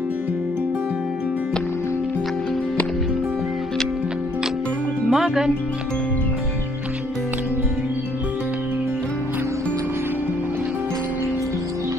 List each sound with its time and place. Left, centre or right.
5.1 s speech: centre